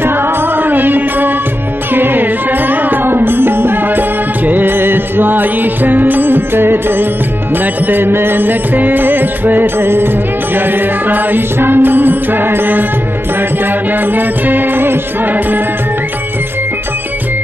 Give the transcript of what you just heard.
Keshar. Jai Sai Shankar नटन Nateshwar. Jai Sai Shankar नटन Nateshwar.